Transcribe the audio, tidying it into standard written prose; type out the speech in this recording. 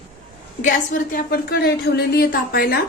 गॅसवरती आपण कढई ठेवलेली आहे तापायला.